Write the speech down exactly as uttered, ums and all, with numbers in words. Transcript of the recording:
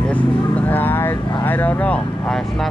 It's, I, I don't know. Uh, It's not.